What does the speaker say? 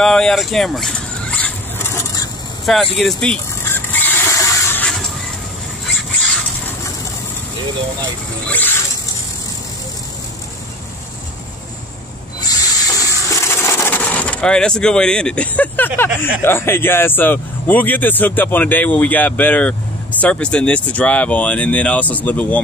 All the way out of camera. Try not to get his feet. All right, that's a good way to end it. All right, guys, so we'll get this hooked up on a day where we got better surface than this to drive on, and then also it's a little bit warmer.